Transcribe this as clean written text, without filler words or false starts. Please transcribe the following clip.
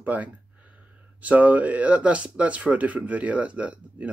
Bang. So that's for a different video. That you know.